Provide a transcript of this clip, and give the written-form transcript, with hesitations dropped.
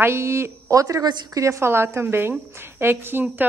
Aí, outra coisa que eu queria falar também é que, então,